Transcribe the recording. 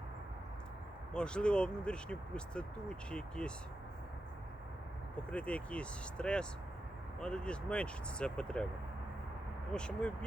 можливо, внутрішню пустоту чи якийсь покрити якийсь стрес, вона тоді зменшиться, ця потреба. Тому що ми